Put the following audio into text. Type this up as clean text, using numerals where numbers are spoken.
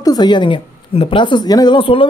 செய்யாதீங்க இந்த ப்ராசஸ். ஏன்னா இதெல்லாம் சொல்ல.